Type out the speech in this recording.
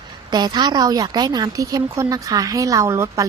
แต่ถ้าเราอยากได้น้ำที่เข้มข้นนะคะ ให้เราลดปริ